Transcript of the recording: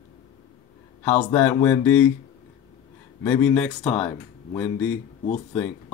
How's that, Wendy? Maybe next time, Wendy will think